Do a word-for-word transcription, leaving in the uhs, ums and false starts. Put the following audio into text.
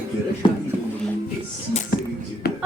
Şahit oldum. Eşsiz sevincinde.